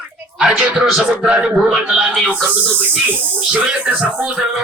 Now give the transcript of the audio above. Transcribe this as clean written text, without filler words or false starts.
అరచేతిలో సముద్రాన్ని భూమండలాన్ని ఒక కన్నుతో పెట్టి శివ యొక్క సంబోధనలో.